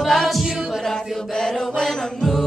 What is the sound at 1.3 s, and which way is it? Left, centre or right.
Chant, centre.